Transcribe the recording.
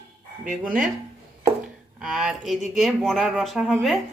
বেগুনের। আর এদিকে বড়ার রসা হবে।